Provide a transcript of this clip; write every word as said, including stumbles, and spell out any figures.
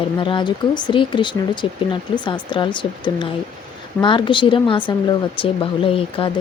ధర్మరాజుకు శ్రీకృష్ణుడు చెప్పినట్లు శాస్త్రాలు చెబుతున్నాయి. మార్గశిర మాసంలో వచ్చే బహుళ ఏకాదశి.